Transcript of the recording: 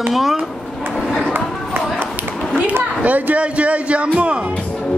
আম্মু, এই যে এই যে এই যে আম্মু।